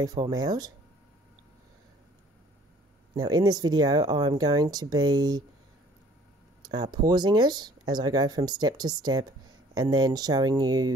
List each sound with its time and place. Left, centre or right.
0.0 s speech: centre
3.2 s speech: centre
6.7 s speech: centre